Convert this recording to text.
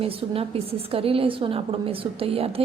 મેસૂબના pieces કરી લઈશું અને આપણો મેસૂબ તૈયાર થઈ.